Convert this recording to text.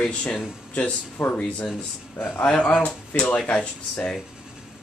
Just for reasons I don't feel like I should say.